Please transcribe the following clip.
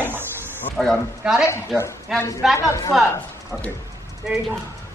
I got him. Got it? Yeah. Now just back up slow. Okay. There you go.